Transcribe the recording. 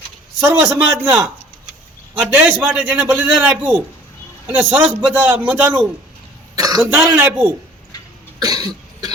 સર્વ સમાજના આ દેશ માટે જેને બલિદાન આપ્યું અને સરસ બધા મજાનું બંધારણ આપ્યું.